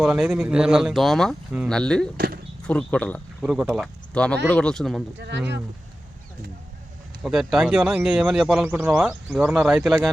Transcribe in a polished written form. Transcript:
అనేది మీకు ఇదే మన దోమ, నల్లి, పురుగు కొట్టల. పురుగు కొట్టాల. దోమకు కూడా కొట్టాల్సింది మందు. Okay, thank you అన్న. ఇంకా ఏమైనా చెప్పాలనుకుంటున్నావా ఎవరన్నా రైతులకు?